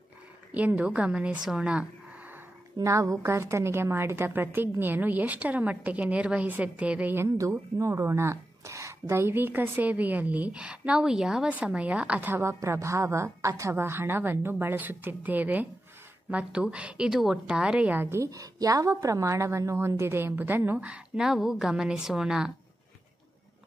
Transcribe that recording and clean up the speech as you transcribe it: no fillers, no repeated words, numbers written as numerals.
ಎಂದು ಗಮನಿಸೋಣ. ನಾವು ಕರ್ತನಿಗೆ ಮಾಡಿದ ಪ್ರತಿಜ್ಞೆಯನ್ನು ಎಷ್ಟರ ಮಟ್ಟಿಗೆ ನಿರ್ವಹಿಸಿದ್ದೇವೆ ಎಂದು ನೋಡೋಣ. ದೈವಿಕ ಸೇವೆಯಲ್ಲಿ ನಾವು ಯಾವ ಸಮಯ ಅಥವಾ ಪ್ರಭಾವ ಅಥವಾ ಹಣವನ್ನು ಬಳಸುತ್ತಿದ್ದೇವೆ ಮತ್ತು ಇದು ಒಟ್ಟಾರೆಯಾಗಿ ಯಾವ ಪ್ರಮಾಣವನ್ನು ಹೊಂದಿದೆ ಎಂಬುದನ್ನು ನಾವು ಗಮನಿಸೋಣ.